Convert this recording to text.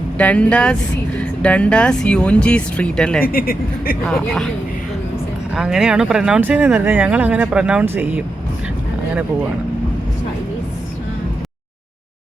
ഡണ്ടാസ് യൂഞ്ചി street അല്ലേ? അങ്ങനെയാണ് pronounce ചെയ്യുന്നത്. ഞങ്ങൾ അങ്ങനെ പ്രൊനൗൺസ് ചെയ്യും. അങ്ങനെ പോവാണ്.